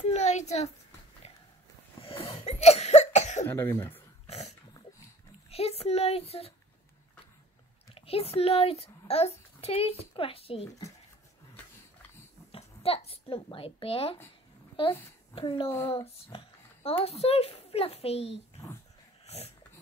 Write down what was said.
Nose. Hand over your mouth. His nose is too scratchy. That's not my bear. His claws are so fluffy.